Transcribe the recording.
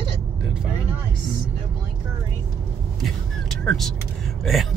Did fine. Very nice. No blinker or anything. Yeah, turns. Yeah.